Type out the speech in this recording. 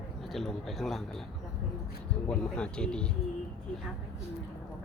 เราจะลงไปข้างล่างกันแล้ว ข้างบนมหาเจดีย์ ทีอัพให้ทีมงาน